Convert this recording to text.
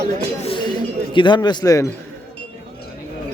কি ধান বেচলেন?